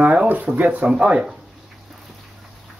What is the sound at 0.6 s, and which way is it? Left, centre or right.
Speech, right.